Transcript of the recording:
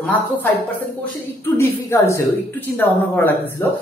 মাত্র 5% কোশ্চেন একটু ডিফিকাল্ট ছিল, একটু চিন্তা ভাবনা করা লাগতেছিল।